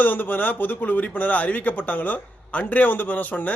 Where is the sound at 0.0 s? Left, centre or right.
Left.